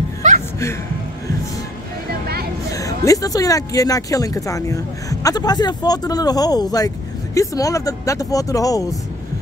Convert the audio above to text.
At least that's why you're not killing Katanya. I'm surprised he didn't fall through the little holes. Like, he's small enough not to fall through the holes.